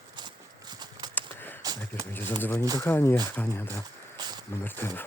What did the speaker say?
Najpierw będzie zadzwonić do Hani, a Hania da numer telefonu.